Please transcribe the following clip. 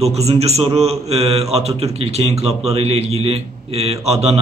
Dokuzuncu soru Atatürk ilke inkılapları ile ilgili Adana.